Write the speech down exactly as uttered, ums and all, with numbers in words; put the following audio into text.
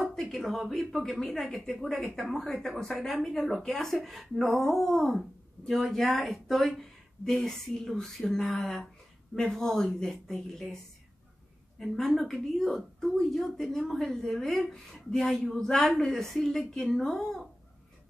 Que los obispos, que mira, que este cura, que esta monja, que está consagrada, mira lo que hace. No, yo ya estoy desilusionada, me voy de esta iglesia. Hermano querido, tú y yo tenemos el deber de ayudarlo y decirle que no.